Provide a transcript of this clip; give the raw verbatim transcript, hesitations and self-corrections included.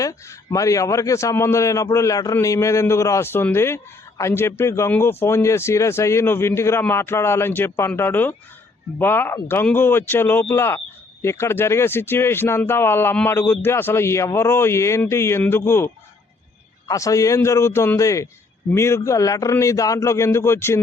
మరి ఎవరికి సంబంధం లేనప్పుడు లెటర్ నీ మీద ఎందుకు రాస్తుంది అని చెప్పి గంగు ఫోన్ చేసి సీరియస్ అయ్యి నువ్వు ఇంటికి రా మాట్లాడాలని చెప్పి అంటాడు. బా గంగు వచ్చే లోపల ఇక్కడ జరిగే సిచ్యువేషన్ అంతా వాళ్ళ అమ్మ అడుగుద్ది, అసలు ఎవరో ఏంటి ఎందుకు అసలు ఏం జరుగుతుంది, మీరు లెటర్ నీ దాంట్లోకి ఎందుకు వచ్చింది?